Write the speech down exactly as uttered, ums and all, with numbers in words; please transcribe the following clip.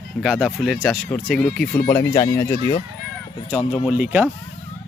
গাঁদা ফুলের চাষ করছে। এগুলো কি ফুল বলে আমি জানি না যদিও, চন্দ্রমল্লিকা।